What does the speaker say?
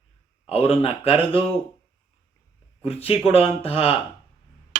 ಅವರನ್ನು ಕರೆದು ಕುರ್ಚಿ ಕೊಡುವಂತಹ.